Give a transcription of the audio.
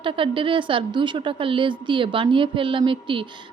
টাকার ড্রেস আর 200 টাকার লেস দিয়ে বানিয়ে ফেললাম একটি।